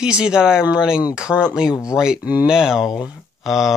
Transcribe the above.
PC that I am running currently right now,